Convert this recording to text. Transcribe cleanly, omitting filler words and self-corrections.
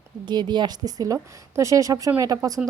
গিয়ে দিয়ে আসতেছিল। তো সে সবসময় এটা পছন্দ।